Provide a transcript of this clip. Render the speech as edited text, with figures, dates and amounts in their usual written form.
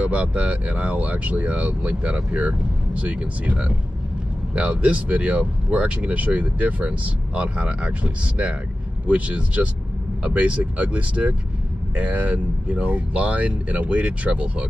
About that, and I'll actually link that up here so you can see that. Now this video, we're actually going to show you the difference on how to actually snag, which is just a basic Ugly Stik and, you know, line and a weighted treble hook.